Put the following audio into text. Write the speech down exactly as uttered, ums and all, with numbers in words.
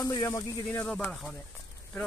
Y vemos aquí que tiene dos barajones. Pero